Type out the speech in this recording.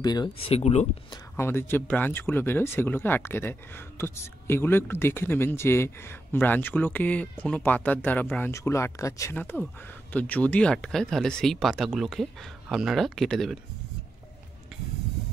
বেরোয় সেগুলো, আমাদের যে ব্রাঞ্চগুলো বেরোয় সেগুলোকে আটকে দেয়। তো এগুলো একটু দেখে নেবেন যে ব্রাঞ্চগুলোকে কোনো পাতার দ্বারা ব্রাঞ্চগুলো আটকাচ্ছে না তো। তো যদি আটকায় তাহলে সেই পাতাগুলোকে আপনারা কেটে দেবেন।